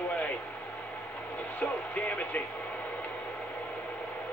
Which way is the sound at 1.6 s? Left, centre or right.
Left.